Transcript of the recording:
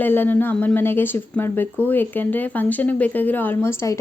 ಎಲ್ಲನೂ ಅಮ್ಮನ ಮನೆಗೆ ಶಿಫ್ಟ್ ಮಾಡಬೇಕು, ಏಕೆಂದರೆ ಫಂಕ್ಷನಿಗೆ ಬೇಕಾಗಿರೋ ಆಲ್ಮೋಸ್ಟ್.